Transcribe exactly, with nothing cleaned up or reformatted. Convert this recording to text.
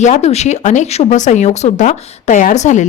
या दिवशी अनेक शुभ संयोग सुद्धा तयार झालेले.